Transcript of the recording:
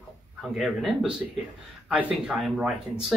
Hungarian embassy here. I think I am right in saying.